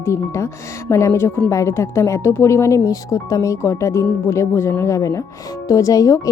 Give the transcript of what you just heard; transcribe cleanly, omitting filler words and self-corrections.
দিনটা। মানে আমি যখন বাইরে থাকতাম এত পরিমাণে মিস করতাম এই কটা দিন বলে বোঝানো যাবে না। তো যাই হোক।